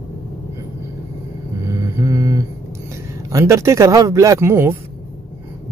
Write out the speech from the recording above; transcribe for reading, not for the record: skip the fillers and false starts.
Undertaker have black move.